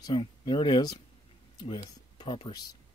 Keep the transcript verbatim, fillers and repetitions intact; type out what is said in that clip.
So there it is with proper